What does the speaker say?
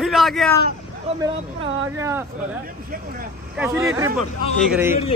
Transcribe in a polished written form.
आ गया, ओ मेरा भरा आ गया। कैसी रही ट्रिप? ठीक रही।